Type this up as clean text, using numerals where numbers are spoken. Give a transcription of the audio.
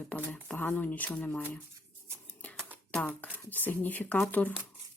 Випали. Погано нічого немає. Так, сигніфікатор.